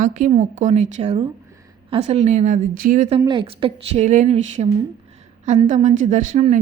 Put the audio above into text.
మొక్కొని ఇచ్చారు. అసలు నేను అది జీవితంలో ఎక్స్పెక్ట్ చేయలేని విషయము. అంత మంచి దర్శనం నేను.